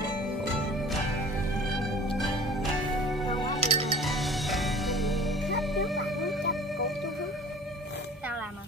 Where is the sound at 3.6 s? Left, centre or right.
Centre.